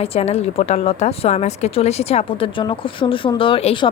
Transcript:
Channel reporter Lata. So আমি আজকে চলে এসেছি আপুদের জন্য খুব সুন্দর সুন্দর এই সব।